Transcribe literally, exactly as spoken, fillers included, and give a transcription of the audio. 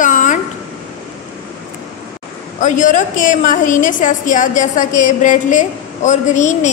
Can't और Europe के माहिरीन सियासियात जैसा कि ब्रैडले और ग्रीन ने।